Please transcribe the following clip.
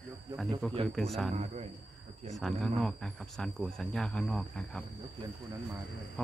อันนี้ก็คือเป็นศาลข้างนอกนะครับศาลปู่ศาลย่าข้างนอกนะครับ ยกเทียนคู่นั้นมาด้วย